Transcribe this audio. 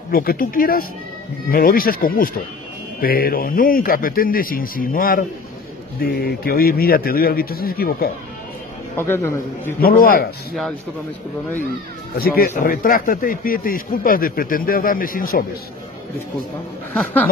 Lo que tú quieras, me lo dices con gusto. Pero nunca pretendes insinuar de que, oye, mira, te doy algo. Estás equivocado. Ok, no lo hagas. Ya, discúlpame, discúlpame. Y así que retráctate y pídete disculpas de pretender darme 100 soles. Disculpa.